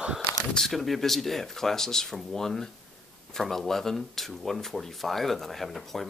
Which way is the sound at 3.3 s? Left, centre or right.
Centre.